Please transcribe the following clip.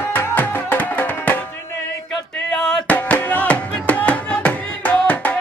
کجھ نہیں کھٹیا تکڑا پچھے۔